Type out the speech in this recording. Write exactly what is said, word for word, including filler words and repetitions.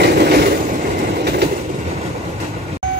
(no speech)